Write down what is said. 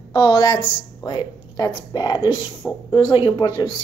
Oh, that's, wait, that's bad. There's like a bunch of